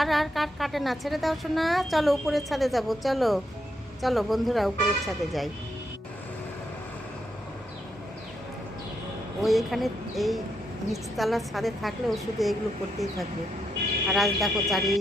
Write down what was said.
আর আর কাট কাটে না, ছেড়ে দাও শোনা। চলো উপরের ছাদে যাব, চলো চলো বন্ধুরা উপরের ছাদে যাই। ও এখানে এই নিচতলার ছাদে থাকলে ও শুধু এগুলো করতেই থাকবে। আর আজ দেখো।